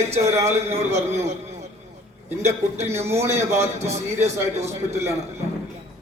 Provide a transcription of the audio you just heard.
ഒരാൾ എന്നോട് പറഞ്ഞു, എന്റെ കുട്ടി ന്യൂമോണിയ ബാധിച്ച് സീരിയസ് ആയിട്ട് ഹോസ്പിറ്റലിലാണ്.